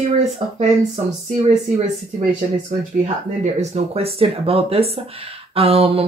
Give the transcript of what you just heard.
Serious offense, some serious, serious situation is going to be happening. There is no question about this.